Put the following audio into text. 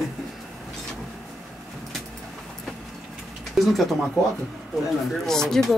Vocês não querem tomar coca? De boa.